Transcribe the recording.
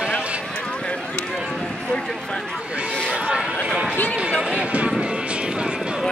Where'd y'all find these crazy ass at? Kenny was over there.